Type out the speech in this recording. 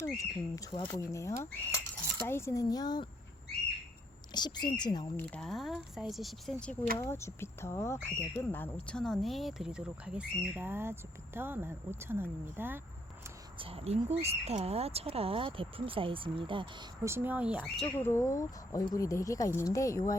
조금 좋아 보이네요. 자, 사이즈는요 10cm 나옵니다. 사이즈 10cm고요. 주피터 가격은 15,000원에 드리도록 하겠습니다. 주피터 15,000원입니다. 자, 링고스타 철화 대품 사이즈입니다. 보시면 이 앞쪽으로 얼굴이 4개가 있는데 이